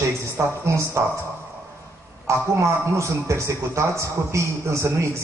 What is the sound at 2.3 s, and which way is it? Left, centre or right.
A man's voice, right.